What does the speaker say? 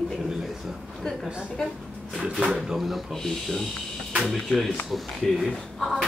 Relax. Good, I just do the abdominal palpation. Temperature is okay.